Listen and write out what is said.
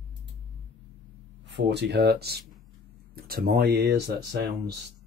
40 hertz. To my ears, that sounds